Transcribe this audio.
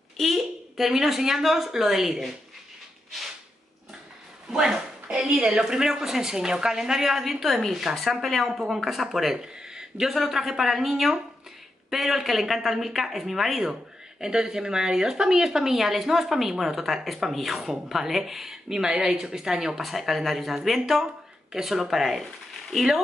Y termino enseñándoos lo del Lidl. Bueno, el Lidl, lo primero que os enseño, calendario de Adviento de Milka. Se han peleado un poco en casa por él. Yo se lo traje para el niño, pero el que le encanta el Milka es mi marido. Entonces decía mi marido, es para mí, es para mí, Alex, no, es para mí. Bueno, total, es para mi hijo, ¿vale? Mi marido ha dicho que este año pasa de calendarios de Adviento, que es solo para él. Y luego